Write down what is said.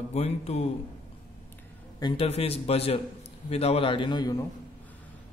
Going to interface buzzer with our Arduino Uno.